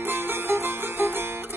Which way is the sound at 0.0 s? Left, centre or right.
Right.